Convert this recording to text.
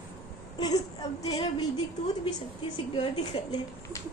अब तेरा बिल्डिंग टूट भी सकती है, सिक्योरिटी कर ले।